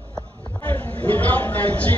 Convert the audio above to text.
Without Nigeria.